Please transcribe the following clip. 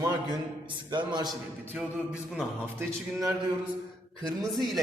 Cuma gün İstiklal Marşı ile bitiyordu. Biz buna hafta içi günler diyoruz. Kırmızı ile